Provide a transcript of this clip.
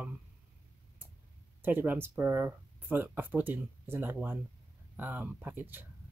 30 grams of protein is in that one package.